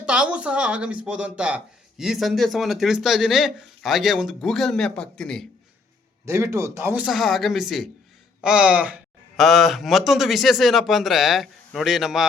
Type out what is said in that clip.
ತಾವು ಸಹ ಆಗಮಿಸ್ಬೋದು ಅಂತ ಈ ಸಂದೇಶವನ್ನು ತಿಳಿಸ್ತಾ ಇದ್ದೀನಿ. ಹಾಗೆ ಒಂದು ಗೂಗಲ್ ಮ್ಯಾಪ್ ಹಾಕ್ತೀನಿ, ದಯವಿಟ್ಟು ತಾವು ಸಹ ಆಗಮಿಸಿ. ಮತ್ತೊಂದು ವಿಶೇಷ ಏನಪ್ಪ ಅಂದರೆ ನೋಡಿ, ನಮ್ಮ.